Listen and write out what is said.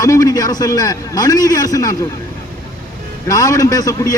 சமூக நீதி அரசு இல்ல, மனுநீதி அரசு நான் சொல்றேன். திராவிடம் பேசக்கூடிய